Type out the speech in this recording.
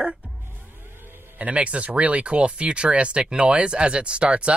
And it makes this really cool futuristic noise as it starts up.